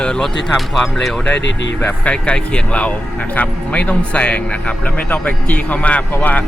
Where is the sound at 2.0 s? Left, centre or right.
Left.